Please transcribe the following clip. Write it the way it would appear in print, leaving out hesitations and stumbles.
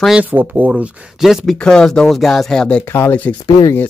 Transfer portals just because those guys have that college experience.